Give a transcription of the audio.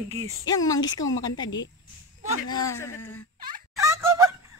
Manggis. Yang manggis kamu makan tadi. Wah, alah. Aku pun.